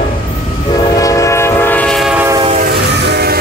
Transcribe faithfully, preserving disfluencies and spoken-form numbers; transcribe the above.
(no speech)